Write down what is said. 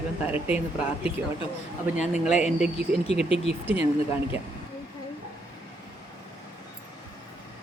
തരട്ടെ എന്ന് പ്രാർത്ഥിക്കും കേട്ടോ. അപ്പോൾ ഞാൻ നിങ്ങളെ എനിക്ക് കിട്ടിയ ഗിഫ്റ്റ് ഞാനൊന്ന് കാണിക്കാം.